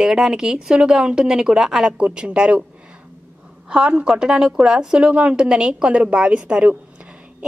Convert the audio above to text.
దిగడానికి సులువుగా ఉంటుందని కూడా అలా కూర్చుంటారు. హార్న్ కొట్టడానికి కూడా సులువుగా ఉంటుందని కొందరు భావిస్తారు.